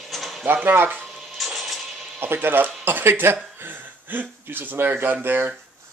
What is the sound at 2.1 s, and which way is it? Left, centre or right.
Speech, right.